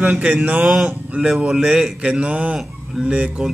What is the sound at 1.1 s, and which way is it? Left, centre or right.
Speech, right.